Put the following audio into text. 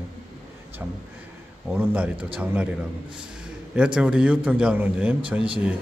참 오는 날이 또 장날이라고. 여하튼 우리 이우평 장로님 전시.